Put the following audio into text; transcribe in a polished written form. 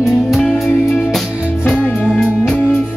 Your life, fly away.